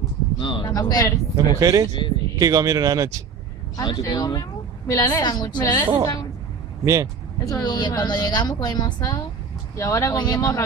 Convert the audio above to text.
No, Las mujeres. ¿Las mujeres? ¿Qué comieron anoche? Anoche comimos milanés. Sándwiches. Oh. Milanés y sándwich. Bien. Y Eso comimos anoche. cuando llegamos comimos asado. Y ahora comimos.